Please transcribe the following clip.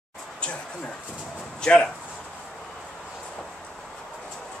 Jetta, come here. Jetta.